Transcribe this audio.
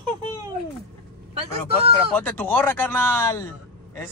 Pero ponte tu gorra, carnal.